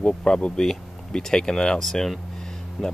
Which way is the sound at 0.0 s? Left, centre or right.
Left.